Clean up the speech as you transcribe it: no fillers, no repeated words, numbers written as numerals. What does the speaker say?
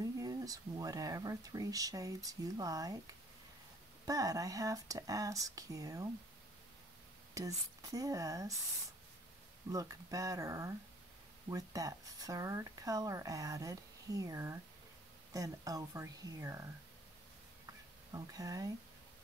Use whatever three shades you like, but I have to ask you, does this look better with that third color added here than over here? Okay?